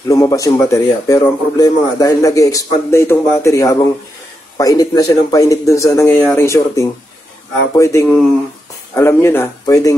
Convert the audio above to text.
Lumabas yung baterya. Pero ang problema nga, dahil nag-expand na itong battery habang painit na siya ng painit dun sa nangyayaring shorting, pwedeng, alam nyo na, pwedeng